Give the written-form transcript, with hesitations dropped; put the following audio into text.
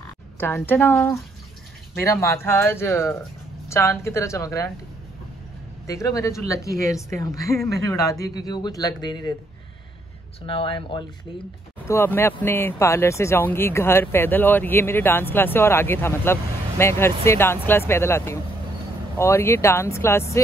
टाना, मेरा माथा आज चांद की तरह चमक रहा है आंटी, देख रहे हो मेरे जो लकी हेयर्स थे यहाँ पे मैंने उड़ा दिए क्योंकि वो कुछ लक दे नहीं रहे थे। So now I am all clean. तो अब मैं अपने पार्लर से जाऊंगी घर पैदल, और ये मेरे डांस क्लास से और आगे था, मतलब मैं घर से डांस क्लास पैदल आती हूँ और ये डांस क्लास से।